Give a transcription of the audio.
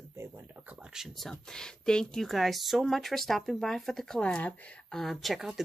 Bay Window collection. So thank you guys so much for stopping by for the collab. Check out the